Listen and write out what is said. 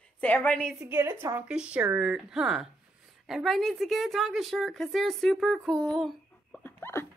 So everybody needs to get a Tonka shirt, huh? Everybody needs to get a Tonka shirt because they're super cool.